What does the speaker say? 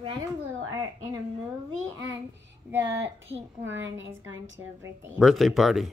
Red and blue are in a movie, and the pink one is going to a birthday party.